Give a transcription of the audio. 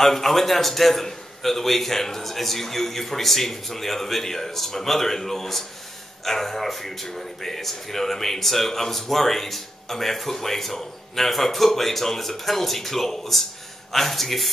I went down to Devon at the weekend, as you've probably seen from some of the other videos, to my mother-in-law's, and I had a few too many beers, if you know what I mean. So I was worried I may have put weight on. Now, if I put weight on, there's a penalty clause. I have to give